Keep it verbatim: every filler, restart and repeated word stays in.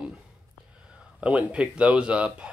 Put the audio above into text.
I went and picked those up.